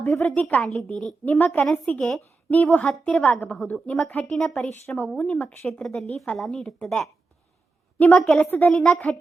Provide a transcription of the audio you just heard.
ಅಭಿವೃದ್ಧಿ ಕಾಣಲಿದ್ದೀರಿ. ನಿಮ್ಮ ಕನಸಿಗೆ ನೀವು ಹತ್ತಿರವಾಗಬಹುದು. ನಿಮ್ಮ ಕಠಿಣ ಪರಿಶ್ರಮವು ನಿಮ್ಮ ಕ್ಷೇತ್ರದಲ್ಲಿ ಫಲ ನೀಡುತ್ತದೆ. ನಿಮ್ಮ ಕೆಲಸದಲ್ಲಿನ ಕಠಿಣ.